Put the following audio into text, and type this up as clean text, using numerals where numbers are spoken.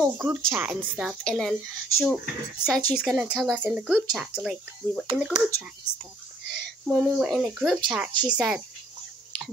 Group chat and stuff, and then she said she's gonna tell us in the group chat. So like we were in the group chat and stuff. When we were in the group chat, she said.